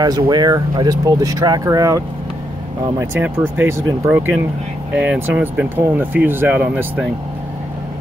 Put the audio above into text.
Guys aware, I just pulled this tracker out. My tamperproof paste has been broken, and someone's been pulling the fuses out on this thing.